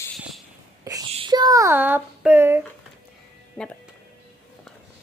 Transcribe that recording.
Shopper. Number.